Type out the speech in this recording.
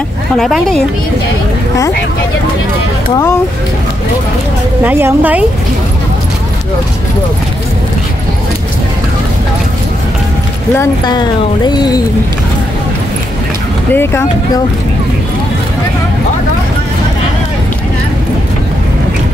Hồi nãy bán cái gì? Hả? Ồ, nãy giờ không thấy. Lên tàu đi. Đi con, go.